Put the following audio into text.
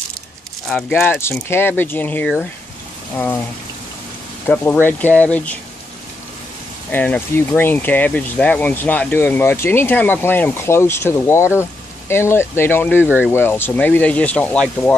I've got some cabbage in here, a couple of red cabbage and a few green cabbage. That one's not doing much. Anytime I plant them close to the water inlet, they don't do very well. So maybe they just don't like the water.